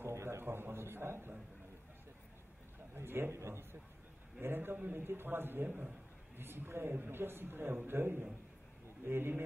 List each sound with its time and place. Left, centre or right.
0.0 s a sound: right
2.9 s a man's voice: right
4.4 s speech: right
5.7 s a man's voice: right
6.3 s speech: right